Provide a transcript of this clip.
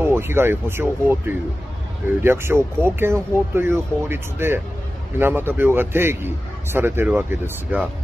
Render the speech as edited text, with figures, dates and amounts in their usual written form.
被害補償法という、略称公憲法という法律で水俣病が定義されているわけですが。